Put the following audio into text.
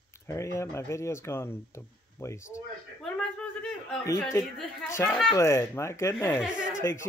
Hurry up, my video's going to waste. What am I supposed to do? Oh, eat the chocolate. My goodness. Takes you.